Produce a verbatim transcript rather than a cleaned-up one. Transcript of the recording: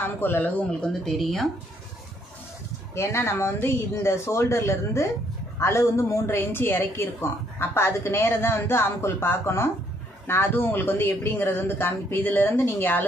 ஆம்கோல் அளவு உங்களுக்கு வந்து தெரியும். ஏன்னா நம்ம வந்து இந்த ஷோல்டர்லேருந்து அளவு வந்து மூன்றரை இன்ச்சு இறக்கியிருக்கோம். அப்போ அதுக்கு நேரம் தான் வந்து ஆம்கோல் பார்க்கணும். நான் அதுவும் உங்களுக்கு வந்து எப்படிங்கிறது வந்து காமி. இப்போ இதிலேருந்து நீங்கள் அளவு.